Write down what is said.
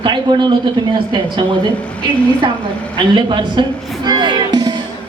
काय बनवलं होतं तुम्ही आज त्या ह्याच्यामध्ये? इडली सांबर. आणले पार्सल?